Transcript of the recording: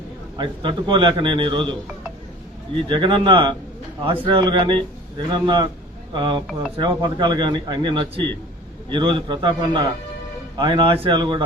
అది తట్టుకోలేక నేను ఈరోజు ఈ జగనన్న ఆశ్రయాలు కానీ, జగనన్న సేవా పథకాలు కానీ అన్నీ నచ్చి ఈరోజు ప్రతాపన్న ఆయన ఆశయాలు కూడా.